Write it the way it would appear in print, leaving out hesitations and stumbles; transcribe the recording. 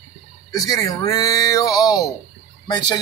It's getting real old. Make sure.